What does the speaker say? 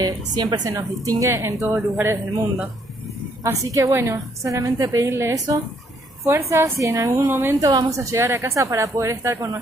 Siempre se nos distingue en todos los lugares del mundo. Así que bueno, solamente pedirle eso, fuerzas, y en algún momento vamos a llegar a casa para poder estar con nuestro